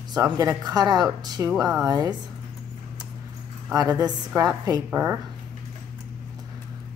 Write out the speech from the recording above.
So I'm going to cut out two eyes out of this scrap paper.